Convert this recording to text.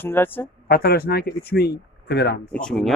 Shundachi? Потолочный aka 3000 qilib beramiz. 3000.